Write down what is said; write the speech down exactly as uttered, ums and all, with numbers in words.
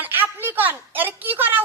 আপনি কোন এর কি করা?